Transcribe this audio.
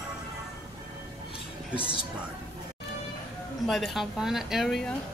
This is part. By the Havana area.